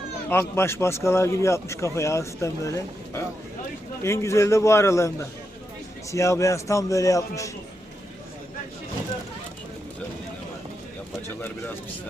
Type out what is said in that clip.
Akbaş baskalar gibi yapmış kafayı hafiften böyle. En güzeli de bu aralarında. Siyah beyaz tam böyle yapmış. Güzelliğine bak. Ya paçalar biraz pisli.